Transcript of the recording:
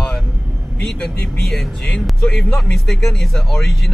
B20B engine. So if not mistaken, it's an original.